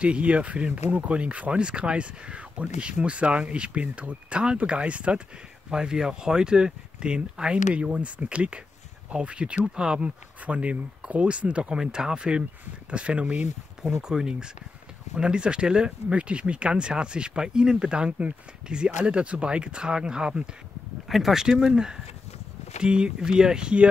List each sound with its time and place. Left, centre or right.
0.0 s speech: right
5.7 s speech: centre
10.4 s speech: right
14.0 s speech: centre
21.1 s speech: centre; by 23.9 s right